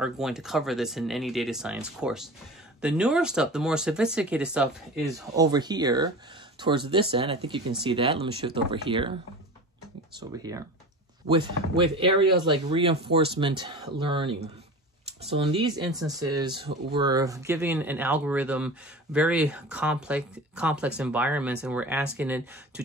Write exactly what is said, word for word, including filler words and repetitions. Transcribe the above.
Are going to cover this in any data science course. The newer stuff, the more sophisticated stuff is over here towards this end. I think you can see that. Let me shift over here. It's over here. With, with areas like reinforcement learning. So in these instances, we're giving an algorithm very complex, complex environments, and we're asking it to